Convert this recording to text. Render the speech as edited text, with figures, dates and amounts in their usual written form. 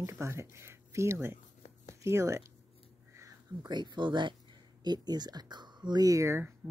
Think about it. Feel it. Feel it. I'm grateful that it is a clear